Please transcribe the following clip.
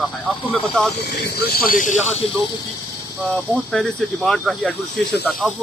है। आपको मैं बता दूं कि इस ब्रिज को लेकर यहाँ के लोगों की बहुत पहले से डिमांड रही एडमिनिस्ट्रेशन तक। अब।